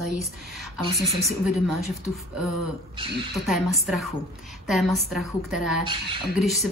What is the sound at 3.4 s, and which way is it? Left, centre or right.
A woman's voice, centre.